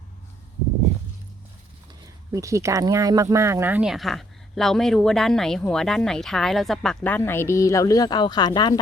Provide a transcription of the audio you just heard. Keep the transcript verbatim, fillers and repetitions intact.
วิธีการง่ายมากๆนะเนี่ยค่ะ เราไม่รู้ว่าด้านไหนหัวด้านไหนท้ายเราจะปักด้านไหนดี เราเลือกเอาค่ะด้าน